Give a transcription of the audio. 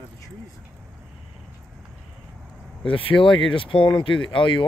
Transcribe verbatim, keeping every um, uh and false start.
The trees. Does it feel like you're just pulling them through the... Oh, you